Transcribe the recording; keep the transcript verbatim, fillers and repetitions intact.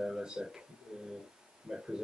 Leszek megközelíteni.